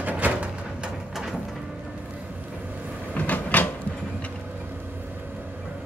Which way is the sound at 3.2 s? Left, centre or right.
Left.